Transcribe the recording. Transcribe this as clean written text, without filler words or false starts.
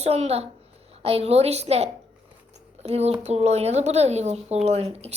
Alisson da. Ay, Lloris'le Liverpool'la oynadı. Bu da Liverpool'la oynadı.